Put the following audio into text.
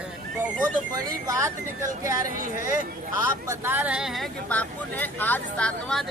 बहुत बड़ी बात निकल के आ रही है। आप बता रहे हैं कि बापू ने आज 7वां।